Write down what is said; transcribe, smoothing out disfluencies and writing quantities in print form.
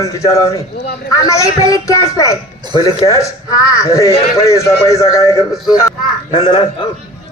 विचाराव नाही. आम्हाला पहिले कॅश पाहिजे. पहिले कॅश. हा. पैसा पैसा काय करतोस तू नंदलाल?